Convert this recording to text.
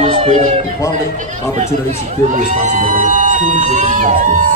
Freedom, equality, opportunity, security, responsibility, stewardship, and justice.